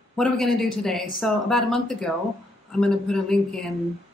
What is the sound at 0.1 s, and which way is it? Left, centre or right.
Speech, centre.